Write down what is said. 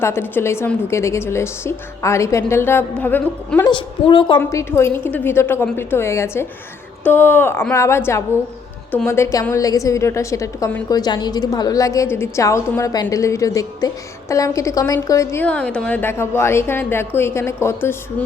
তাড়াতাড়ি চলে এসেছিলাম, ঢুকে দেখে চলে এসেছি। আর এই প্যান্ডেলটা ভাবে মানে পুরো কমপ্লিট হয়নি, কিন্তু ভিতরটা কমপ্লিট হয়ে গেছে। তো আমরা আবার যাব। তোমাদের কেমন লেগেছে ভিডিওটা সেটা একটু কমেন্ট করে জানিও। যদি ভালো লাগে, যদি চাও তোমরা প্যান্ডেলের ভিডিও দেখতে, তাহলে আমাকে একটু কমেন্ট করে দিও, আমি তোমাদের দেখাবো। আর এখানে দেখো, এখানে কত সুন্দর।